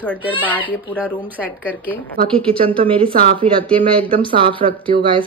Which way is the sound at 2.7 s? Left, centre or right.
Centre.